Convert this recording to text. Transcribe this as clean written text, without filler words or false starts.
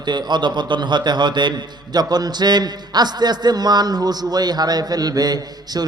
অধপতন হতে হতে যখন সে আস্তে আস্তে মান হুশ উভয় হারায় ফেলবে,